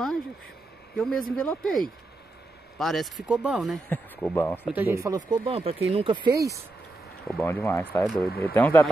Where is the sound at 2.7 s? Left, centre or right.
Centre.